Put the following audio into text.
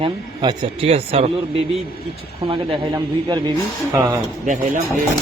আচ্ছা ঠিক আছে স্যার। এগুলোর বেবি কিছুক্ষণ আগে দেখাইলাম, দুই পেয়ার বেবি হ্যাঁ হ্যাঁ দেখাইলাম। এই।